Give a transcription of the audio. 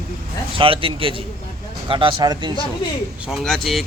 3.5 KG, কাটা 350। সঙ্গে আছে।